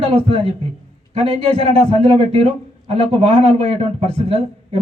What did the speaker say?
వస్తుందని చెప్పి. కానీ ఏం చేశారంటే ఆ సంధిలో పెట్టారు, వాళ్ళకు వాహనాలు పోయేటువంటి పరిస్థితి లేదు.